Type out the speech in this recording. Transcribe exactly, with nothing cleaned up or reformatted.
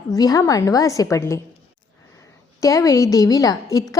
विहामांडवा असे पडले. त्यावेळी देवीला इतका.